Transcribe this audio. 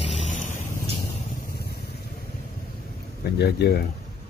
Penjaja.